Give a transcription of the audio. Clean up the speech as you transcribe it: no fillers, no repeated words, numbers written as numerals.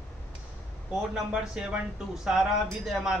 Code number 72 सारा with MR।